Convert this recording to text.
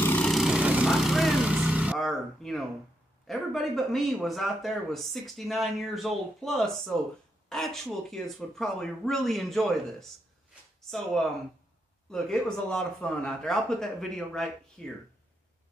And my friends are, you know, everybody but me was out there was 69 years old plus, so actual kids would probably really enjoy this. So, look, it was a lot of fun out there. I'll put that video right here.